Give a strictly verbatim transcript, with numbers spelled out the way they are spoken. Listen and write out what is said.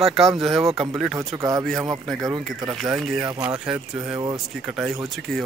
हमारा काम जो है वो कंप्लीट हो चुका। अभी हम अपने घरों की तरफ जाएंगे। हमारा खेत जो है वो उसकी कटाई हो चुकी है।